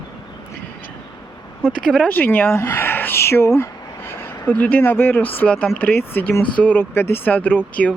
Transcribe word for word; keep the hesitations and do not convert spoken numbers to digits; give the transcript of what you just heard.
От таке враження, що от людина виросла там тридцять, йому сорок, п'ятдесят років.